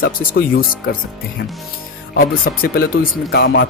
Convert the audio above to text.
हिसाब से इसको यूज़ कर सकते हैं। अब सबसे पहले तो इसमें काम आता